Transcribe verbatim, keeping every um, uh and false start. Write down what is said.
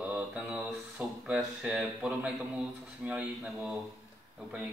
Ten soupeř je podobný tomu, co jsi měl jít, nebo je úplně?